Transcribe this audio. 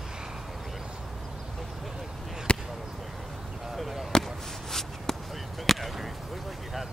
Oh, really? I put like here. Thought I was playing. Set it up here. Oh, you took, yeah, okay. Looks like you had.